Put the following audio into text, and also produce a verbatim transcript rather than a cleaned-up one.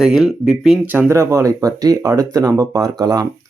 பிபின் சந்திரபாலை பற்றி அடுத்து நம்ம பார்க்கலாம்.